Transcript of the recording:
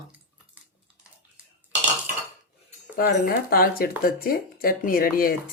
பாருங்கள், தாளித்து எடுத்து வச்சு சட்னி ரெடி ஆயிடுச்சு.